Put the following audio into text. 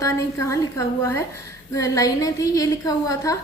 नहीं कहाँ लिखा हुआ है, लाइनें थी, ये लिखा हुआ था।